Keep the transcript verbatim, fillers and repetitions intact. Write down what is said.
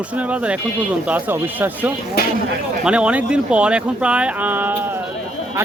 রসুনের বাজার এখন পর্যন্ত আছে অবিশ্বাস্য, মানে অনেক দিন পর এখন প্রায়।